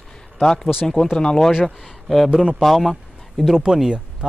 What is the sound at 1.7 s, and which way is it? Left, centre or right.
Speech, centre.